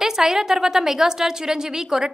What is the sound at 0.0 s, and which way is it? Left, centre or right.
A woman's voice, centre.